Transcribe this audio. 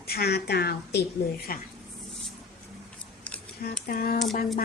ทากาวติดเลยค่ะ ทากาวบ